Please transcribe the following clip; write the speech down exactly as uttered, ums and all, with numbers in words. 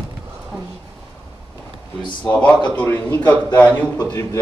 То есть слова, которые никогда не употребляются.